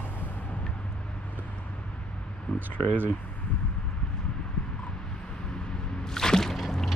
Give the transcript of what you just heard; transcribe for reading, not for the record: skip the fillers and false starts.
That's crazy.